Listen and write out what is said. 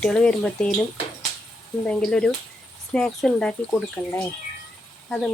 കുട്ടികൾ വരുമ്പോഴത്തേനും എന്തെങ്കിലും ഒരു സ്നാക്സ് ഉണ്ടാക്കി കൊടുക്കണ്ടേ? അത്.